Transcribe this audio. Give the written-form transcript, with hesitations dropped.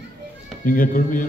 இங்கே குழுமிய.